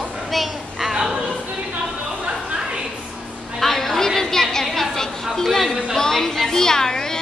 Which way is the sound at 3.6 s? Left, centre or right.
Centre.